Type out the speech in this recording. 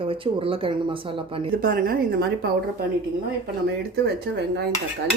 வச்சு உருளைக்கிழங்கு மசாலா பண்ணி இது பாருங்கள். இந்த மாதிரி பவுட்ரு பண்ணிட்டிங்கன்னா இப்போ நம்ம எடுத்து வச்ச வெங்காயம் தக்காளி.